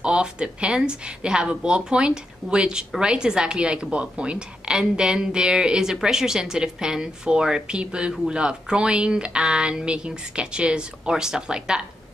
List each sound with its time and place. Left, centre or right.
0.0 s speech: centre